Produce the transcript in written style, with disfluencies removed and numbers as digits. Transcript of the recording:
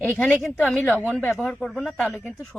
এইখানে কিন্তু আমি লবণ ব্যবহার করব না, তাহলে কিন্তু।